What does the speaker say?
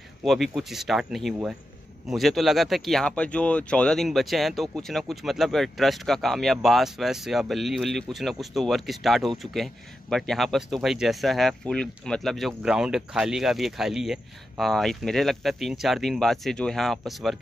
वो अभी कुछ स्टार्ट नहीं हुआ है। मुझे तो लगा था कि यहाँ पर जो 14 दिन बचे हैं तो कुछ ना कुछ मतलब ट्रस्ट का काम या बांस वास या बल्ली वल्ली कुछ ना कुछ तो वर्क स्टार्ट हो चुके हैं, बट यहाँ पर तो भाई जैसा है फुल मतलब जो ग्राउंड खाली का भी खाली है। मेरे लगता है 3-4 दिन बाद से जो यहाँ आपस वर्क।